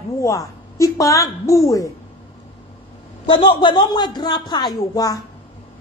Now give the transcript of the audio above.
Wua, ikpan gbuẹ. Wẹ ne ọ mu grandpa ye owa.